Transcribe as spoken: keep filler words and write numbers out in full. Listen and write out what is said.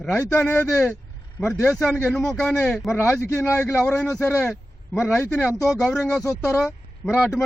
రైతు అనేది మరి దేశానికి ఎన్నుముక అని మరి రాజకీయ నాయకులు ఎవరైనా సరే మరి రైతుని ఎంతో గౌరవంగా చూస్తారు. మరి అటువంటి.